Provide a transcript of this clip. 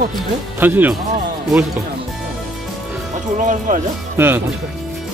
단신요. 어디 있을까? 다시 올라가는 거 아니야? 네, 다시.